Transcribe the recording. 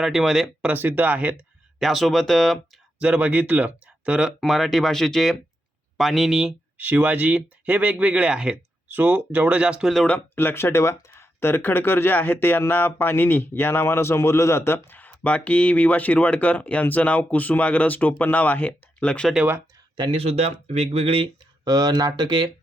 मराठीमध्ये प्रसिद्ध आहेत. त्यासोबत जर बघितलं तर मराठी भाषेचे पाणिनी, शिवाजी हे वेगवेगळे आहेत. सो जेवढं जास्त होईल तेवढं लक्षात ठेवा. तर्खडकर जे आहेत ते यांना पाणिनी या नावानं संबोधलं जातं. बाकी विवा शिरवाडकर यांचं नाव कुसुमाग्रज टोपण नाव आहे, लक्षात ठेवा. त्यांनीसुद्धा वेगवेगळी नाटके.